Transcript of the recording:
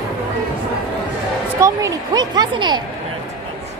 It's gone really quick, hasn't it?